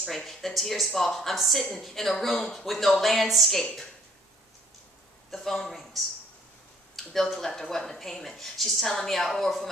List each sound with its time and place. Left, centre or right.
0.0 s a woman's voice: centre
5.3 s a woman's voice: centre